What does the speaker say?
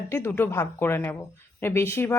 দুটো ভাগ করে নেব। বেশিরভাগ।